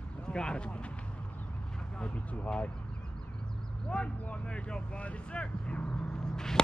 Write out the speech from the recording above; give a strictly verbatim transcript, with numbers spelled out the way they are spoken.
Got it. Might be too high. One, one, there you go, bud. Yes, sir.